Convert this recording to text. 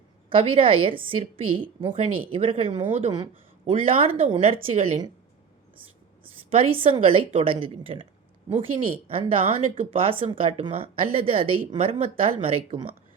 கவிராயர், சிற்பி, முகனி இவர்கள் மோதும் உள்ளார்ந்த உணர்ச்சிகளின் ஸ்பரிசங்களை தொடங்குகின்றன. முகினி அந்த ஆணுக்கு பாசம் காட்டுமா அல்லது அதை மர்மத்தால் மறைக்குமா?